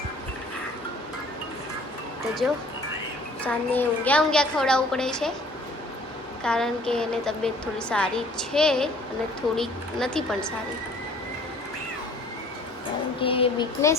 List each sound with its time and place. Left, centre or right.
3.4 s a woman's voice: centre
6.4 s a woman's voice: centre
13.2 s speech: centre